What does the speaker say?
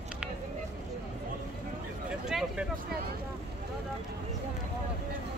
4 pa 5, da.